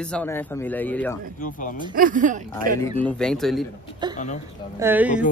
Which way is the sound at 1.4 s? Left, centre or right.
Left.